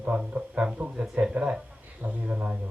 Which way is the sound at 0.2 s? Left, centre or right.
Right.